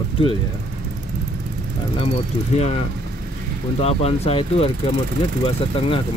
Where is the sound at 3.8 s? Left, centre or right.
Left.